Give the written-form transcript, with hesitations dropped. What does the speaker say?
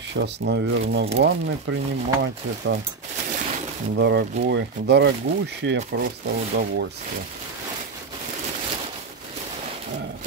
Сейчас, наверное, ванны принимать. Это дорогущее просто удовольствие.